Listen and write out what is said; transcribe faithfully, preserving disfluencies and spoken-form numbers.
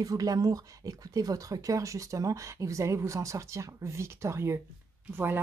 Vous de l'amour, écoutez votre cœur justement et vous allez vous en sortir victorieux. Voilà.